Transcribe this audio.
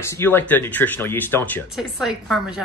You like the nutritional yeast, don't you? Tastes like Parmesan.